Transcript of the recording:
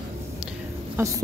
А